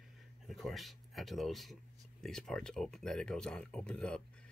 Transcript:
And of course, after these parts open, that it goes on, opens up.